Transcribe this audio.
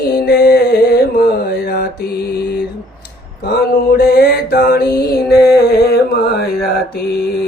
મારા તીર, કાનુડે તાણીને મારા તીર.